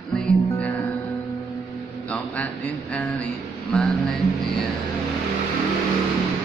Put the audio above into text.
Lidah, Topat dari Malaysia.